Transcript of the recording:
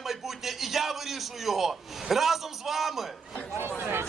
Майбутнє, і я вирішую його разом з вами.